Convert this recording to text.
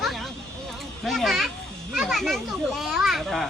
นั่นไง ถ้าเกิดมันสุกแล้วอ่ะ อ่ะ